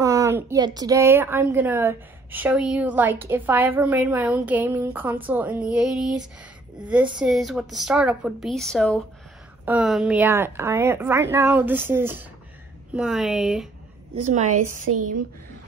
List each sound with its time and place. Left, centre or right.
0.0 s a sound: centre
0.7 s a woman's voice: centre
14.9 s speech: right